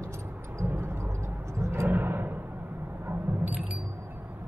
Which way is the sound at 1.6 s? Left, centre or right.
Right.